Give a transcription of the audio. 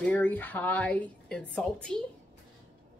Very high and salty.